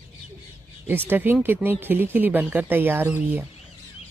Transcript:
Stuffing कितनी खिली खिली बनकर तैयार हुई है।